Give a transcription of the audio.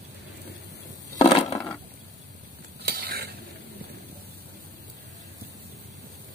(no speech)